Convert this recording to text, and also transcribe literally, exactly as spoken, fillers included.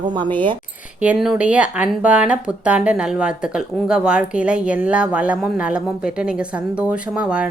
அமைய என்னுடைய அன்பான புத்தாண்டு நல்வாழ்த்துக்கள். உங்கள் வாழ்க்கையில் எல்லா வளமும் நலமும் பெற்று நீங்கள் சந்தோஷமாக வாழ.